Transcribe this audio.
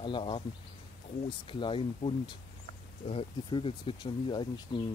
Aller Arten, groß, klein, bunt. Die Vögel zwitschern hier eigentlich den